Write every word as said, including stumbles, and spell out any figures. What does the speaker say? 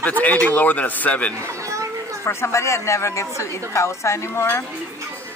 If it's anything lower than a seven. For somebody that never gets to eat causa anymore,